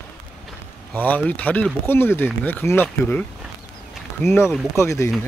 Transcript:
아, 여기 다리를 못 건너게 돼 있네. 극락교를. 극락을 못 가게 돼 있네.